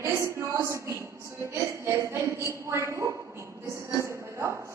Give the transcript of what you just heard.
It is closed B, so it is less than equal to B. This is the symbol of.